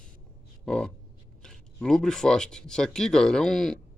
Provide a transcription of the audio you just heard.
Ó, Lubrifast. Isso aqui, galera, é um.